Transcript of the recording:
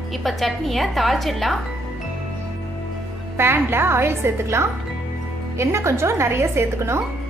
இப்போ சட்னியை தாளிச்சிடலாம். பேனில் ஆயில் சேர்த்துக்கலாம். எண்ணெய் கொஞ்சம் நிறைய சேர்த்துக்கணும்.